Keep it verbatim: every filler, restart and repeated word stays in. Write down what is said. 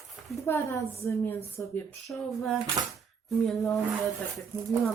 Dwa razy mięso wieprzowe, mielone, tak jak mówiłam.